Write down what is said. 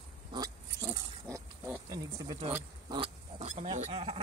Der nächste bitte. Komm her.